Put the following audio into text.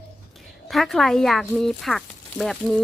ถ้าใครอยากมีผักแบบนี้